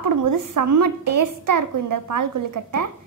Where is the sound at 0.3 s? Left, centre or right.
Right.